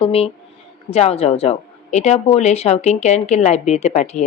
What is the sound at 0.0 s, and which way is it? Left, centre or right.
Speech, left.